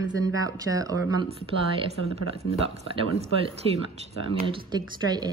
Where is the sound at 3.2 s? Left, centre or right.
Right.